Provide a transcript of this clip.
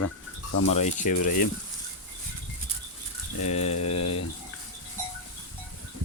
Kamerayı çevireyim.